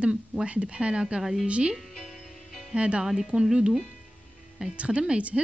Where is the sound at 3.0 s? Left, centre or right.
Centre.